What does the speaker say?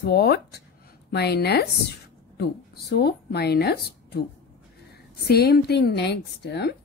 What? Minus 2. So minus 2. Same thing next.